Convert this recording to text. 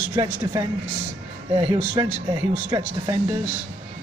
Stretch defense. He'll stretch defenders.